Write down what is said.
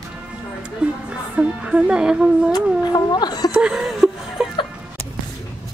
So pretty. Hello. Hello.